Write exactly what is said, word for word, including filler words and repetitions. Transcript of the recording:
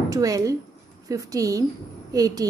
twelve, fifteen, eighteen.